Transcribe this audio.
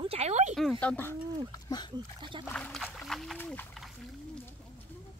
ចៃអើយ តោះតោះមក តោះចា។